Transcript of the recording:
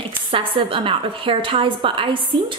Excessive amount of hair ties, but I seem to